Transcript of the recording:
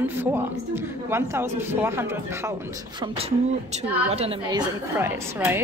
£1,400 from 2 to, what an amazing price, right?